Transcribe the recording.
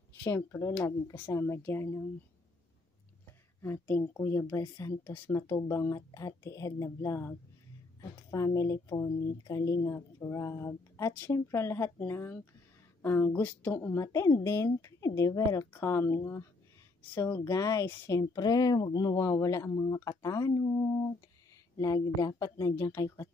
Siyempre, laging kasama dyan ang ating Kuya Val Santos Matubang at Ate Edna Vlog at family po ni Kalingap Rab. At syempre lahat ng gustong umattend din, pwede welcome, no? So guys, syempre, huwag mawawala ang mga katanod. Lagi dapat nandiyan kayo.